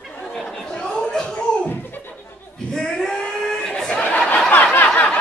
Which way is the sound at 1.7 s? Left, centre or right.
Left.